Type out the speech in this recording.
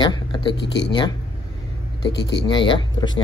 Ada giginya ya. Terus ini